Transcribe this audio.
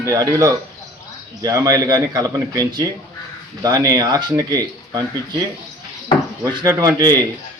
అడవిలో జామాయిలు కానీ కలపని పెంచి దాన్ని ఆక్షన్కి పంపించి వచ్చినటువంటి.